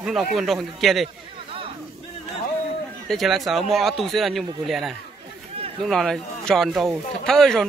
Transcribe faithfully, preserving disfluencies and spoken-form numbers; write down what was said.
Lúc nào cũng đâu kia đi. Thế chỉ là sợ mua tu sẽ là như một cái liền này. Lúc nào là tròn đầu thơ rồi.